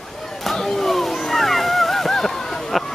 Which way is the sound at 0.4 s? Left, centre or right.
Centre.